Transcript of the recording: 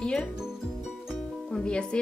Spiel. Und wie ihr seht,